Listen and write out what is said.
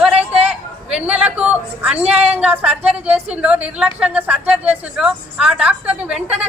ఎవరైతే వెన్నెలకు అన్యాయంగా సర్జరీ చేసిండ్రో, నిర్లక్ష్యంగా సర్జరీ చేసిండ్రో ఆ డాక్టర్ని వెంటనే.